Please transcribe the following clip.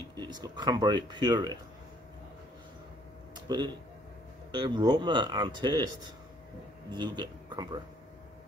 It's got cranberry puree. But aroma and taste, you do get cranberry.